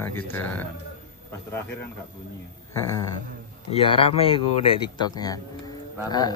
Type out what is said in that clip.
Gitu. Pas terakhir kan gak bunyi ya. Heeh. Iya, rame iku nek TikToknya. Rame.